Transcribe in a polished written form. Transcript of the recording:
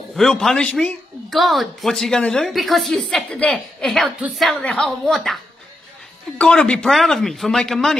Who'll punish me? God. What's he going to do? Because you sat there how to sell the whole water. God will be proud of me for making money.